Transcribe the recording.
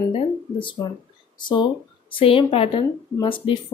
And then this one. So same pattern must be